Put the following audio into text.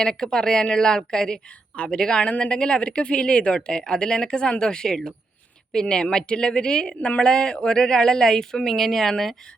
എനിക്ക് പറയാനുള്ള ആൾക്കാർ അവർ കാണുന്നുണ്ടെങ്കിൽ അവർക്ക് ഫീൽ ചെയ്തോട്ടെ, അതിലെനിക്ക് സന്തോഷമേ ഉള്ളൂ. പിന്നെ മറ്റുള്ളവർ നമ്മളെ ഓരോരാളെ ലൈഫും ഇങ്ങനെയാണ്.